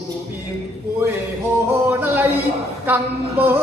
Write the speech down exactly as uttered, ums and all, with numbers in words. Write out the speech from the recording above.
兵飞予来，江无。